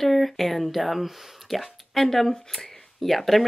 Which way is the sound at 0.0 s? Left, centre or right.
Centre.